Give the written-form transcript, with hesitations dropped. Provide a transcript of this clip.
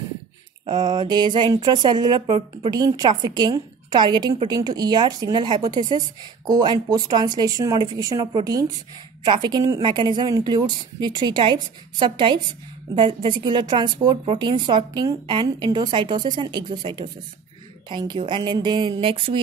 There is an intracellular protein trafficking, targeting protein to ER, signal hypothesis, co and post-translation modification of proteins. Trafficking mechanism includes the three types, subtypes: vesicular transport, protein sorting, and endocytosis and exocytosis. Thank you. And in the next video,